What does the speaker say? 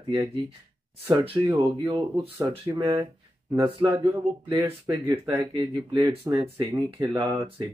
है जी सर्जरी होगी और उस सर्जरी में नज़ला जो है वो प्लेयर्स पे गिरता है कि जी प्लेयर्स ने सही नहीं खेला, सही।